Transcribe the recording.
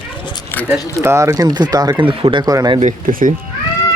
তার কিন্তু ফুটে করে নাই দেখতেছি।